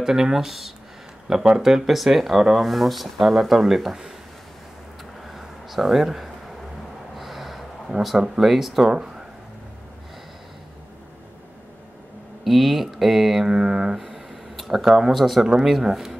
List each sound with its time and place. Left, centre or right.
0.0 s speech: centre
5.3 s a sound: centre
7.2 s gasp: centre
8.0 s speech: centre
12.4 s speech: centre
13.5 s a sound: right
13.9 s a sound: centre
14.9 s speech: centre
15.1 s speech: centre
15.4 s speech: centre